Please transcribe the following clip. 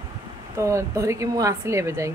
ତ ଧରିକି ମୁଁ ଆସିଲି ଏବେ ଯାଇକି।